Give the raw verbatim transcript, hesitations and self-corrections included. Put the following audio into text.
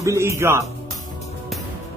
بالإيجار.